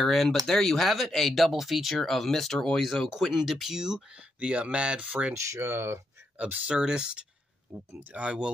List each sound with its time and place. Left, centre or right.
0.0 s speech: centre
3.1 s speech: centre
5.3 s speech: right
6.3 s speech: right
6.8 s speech: centre